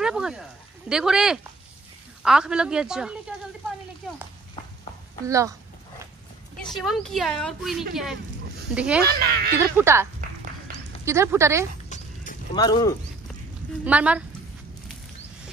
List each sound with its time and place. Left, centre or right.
0.0 s speech: centre
5.2 s a sound: centre
6.5 s speech: centre
9.0 s speech: right
9.6 s a woman's voice: centre
11.1 s a woman's voice: centre
11.9 s a sound: left
12.5 s speech: centre
13.8 s speech: centre